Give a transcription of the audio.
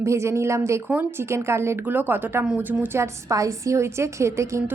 ভেজে নিলাম। দেখুন চিকেন কাটলেটগুলো কতটা মুচমুচে আর স্পাইসি হয়েছে, খেতে কিন্তু।